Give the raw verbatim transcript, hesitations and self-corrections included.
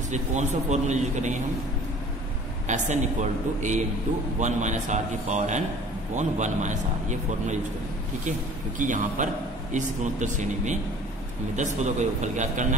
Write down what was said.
इसलिए कौन सा फॉर्मूला यूज करेंगे हम, S n equal to a into one minus r की power n upon one minus r, ये फॉर्मूला यूज करेंगे, ठीक है, क्योंकि यहाँ पर इस गुणोत्तर श्रेणी में हमें दस पदों का योगफल ज्ञात करना है।